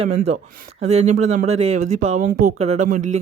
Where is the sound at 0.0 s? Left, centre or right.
Right.